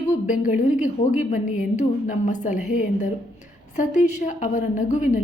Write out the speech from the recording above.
ನೀವು ಬೆಂಗಳೂರಿಗೆ ಹೋಗಿ ಬನ್ನಿ ಎಂದು ನಮ್ಮ ಸಲಹೆ ಎಂದರು. ಸತೀಶ ಅವರ ನಗುವಿನಲ್ಲಿ.